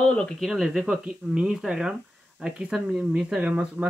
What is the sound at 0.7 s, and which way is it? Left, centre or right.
A man's voice, centre.